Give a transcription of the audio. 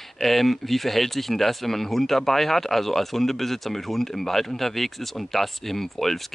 Wie verhält sich denn das, wenn man einen Hund dabei hat, also als Hundebesitzer mit Hund im Wald unterwegs ist und das im Wolfsgebiet?